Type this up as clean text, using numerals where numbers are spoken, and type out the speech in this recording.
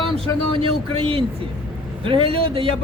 Вам, шановні українці, дорогі люди, я.